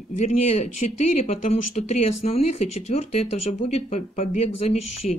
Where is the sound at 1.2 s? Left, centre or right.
Centre.